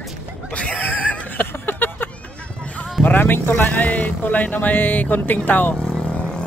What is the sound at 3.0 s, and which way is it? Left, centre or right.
Speech, left.